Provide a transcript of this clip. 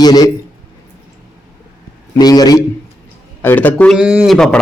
മീൻകറി, അവിടുത്തെ കുഞ്ഞി പപ്പടം.